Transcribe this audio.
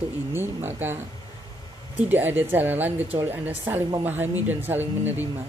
ini, maka tidak ada cara lain kecuali Anda saling memahami dan saling menerima.